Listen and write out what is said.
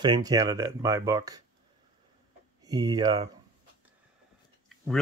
Fame candidate in my book. He